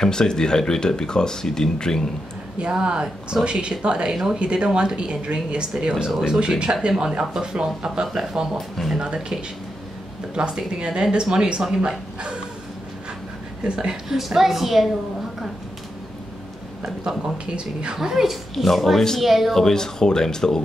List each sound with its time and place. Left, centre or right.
0.0 s speech: centre
2.8 s speech: right
8.5 s a woman's voice: centre
8.9 s speech: right
13.7 s speech: right
14.0 s a woman's voice: centre
17.5 s speech: right
17.9 s speech: centre
18.5 s a woman's voice: centre
19.5 s speech: centre